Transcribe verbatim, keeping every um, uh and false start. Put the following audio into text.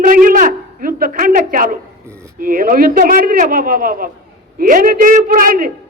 ಇಲ್ಲ, ಯುದ್ಧ ಕಾಂಡ ಚಾಲು. ಏನೋ ಯುದ್ಧ ಮಾಡಿದ್ರಿ, ಅಬ್ಬಾ ಬಾ ಬಾ. ಏನು ದೇವಿ ಪುರಾಣ.